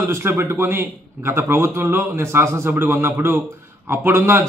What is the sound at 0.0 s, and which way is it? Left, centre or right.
A man's voice, right.